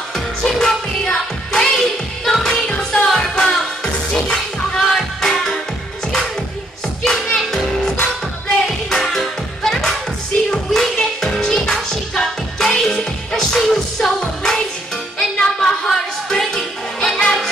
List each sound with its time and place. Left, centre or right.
0.1 s music: centre
2.7 s music: centre
7.3 s music: centre